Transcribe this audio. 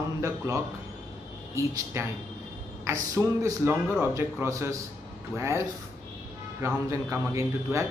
The clock each time. As soon this longer object crosses 12, rounds and come again to 12.